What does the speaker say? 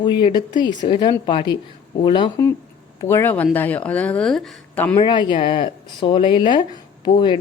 எடுத்து இசையுடன் பாடி உலகம் புகழ வந்தாயோ. அதாவது தமிழாகிய சோலையில் பூவை.